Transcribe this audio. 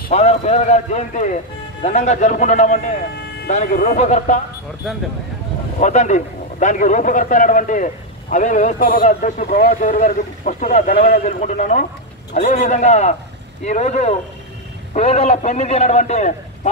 Father Ferrer గారి జయంతి ఘనంగా జరుపుకుంటున్నామంటే దానికి రూపకర్త వర్ధంతి, దానికి రూపకర్త అయినటువంటి అవే వ్యవస్థాపక అధ్యక్షుడు ప్రభాకర్ చౌదరి గారికి ఫస్ట్గా ధన్యవాదాలు తెలుపుకుంటున్నాను. అదేవిధంగా ఈరోజు పేదల పెన్నిధి అయినటువంటి